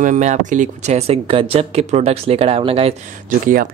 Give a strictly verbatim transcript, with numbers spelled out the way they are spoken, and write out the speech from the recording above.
में मैं आपके लिए कुछ ऐसे गजब के प्रोडक्ट्स लेकर आया हूँ ना गाइस, जो कि आप।